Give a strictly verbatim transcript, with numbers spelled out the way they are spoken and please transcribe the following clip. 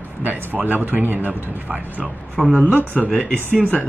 That is for level twenty and level twenty-five. So from the looks of it, it seems that